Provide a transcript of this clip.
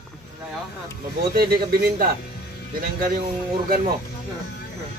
Mabuti, hindi ka bininta. Tinanggal yung organ mo.